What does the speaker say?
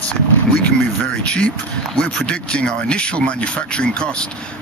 We can be very cheap. We're predicting our initial manufacturing cost.